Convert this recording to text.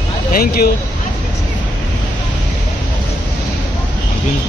Thank you.